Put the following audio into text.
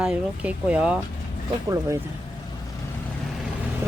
이렇게 있고요. 거꾸로 보여드려요.